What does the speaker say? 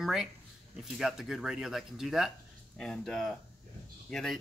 Rate if you got the good radio that can do that. And yeah, they